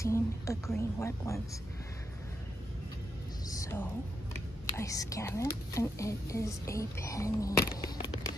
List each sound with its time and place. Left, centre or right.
0.0 s speech: centre
3.4 s music: centre
4.7 s speech: centre